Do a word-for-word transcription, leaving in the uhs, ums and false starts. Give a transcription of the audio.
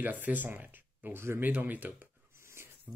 Il a fait son match. Donc je le mets dans mes tops.